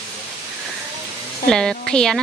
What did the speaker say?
Lawv qhia na.